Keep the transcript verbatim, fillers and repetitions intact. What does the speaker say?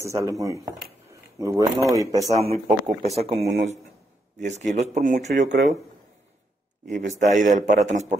Se sale muy, muy bueno y pesa muy poco, pesa como unos diez kilos por mucho, yo creo. Y está ideal para transportar.